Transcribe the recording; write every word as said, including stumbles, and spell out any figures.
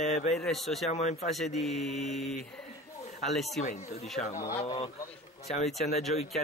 Per il resto siamo in fase di allestimento, diciamo, stiamo iniziando a giochicchiare.